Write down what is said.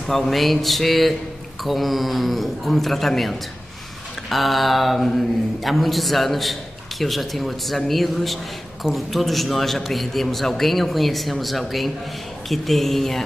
Principalmente com tratamento. Há muitos anos que eu já tenho outros amigos, como todos nós já perdemos alguém ou conhecemos alguém que tenha.